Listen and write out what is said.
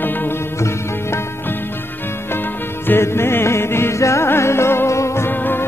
Zed me rijalo.